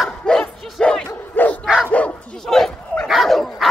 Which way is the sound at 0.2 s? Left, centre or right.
Centre.